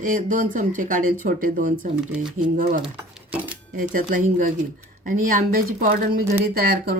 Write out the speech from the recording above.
2 चमचे काढेल, छोटे 2 चमचे हिंग बघा, याच्यातला हिंग घेईल. आणि आंब्याची पावडर मी घरी तयार करून.